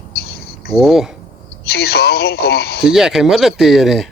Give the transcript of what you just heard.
โอ้ 42 วงกลม สิแยกให้หมดเลยตินี่